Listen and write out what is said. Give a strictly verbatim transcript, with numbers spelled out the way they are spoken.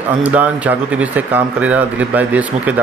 અંગદાન જાગૃતિ વિશે કામ કરી રહેલા દિલીપભાઈ દેશમુખે.